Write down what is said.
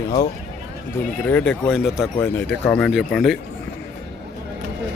దీనికి రేట్ ఎక్కువైందో తక్కువైందో అయితే కామెంట్ చెప్పండి.